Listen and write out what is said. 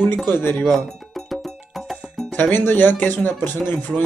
Público derivado. Sabiendo ya que es una persona influente.